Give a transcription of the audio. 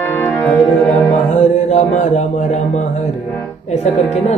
हरे रामा हरे रामा रामा रामा हरे, ऐसा करके ना।